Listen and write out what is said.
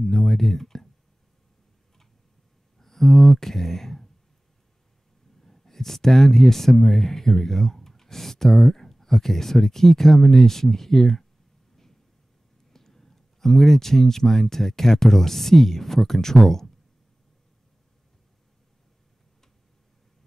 No, I didn't. Okay. It's down here somewhere. Here we go. Start. Okay, so the key combination here, I'm going to change mine to capital C for control.